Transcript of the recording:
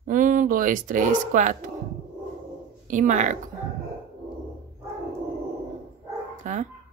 1, 2, 3, 4. E marco. Tá?